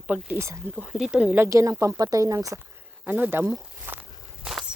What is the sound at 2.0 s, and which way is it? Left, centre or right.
Speech, right.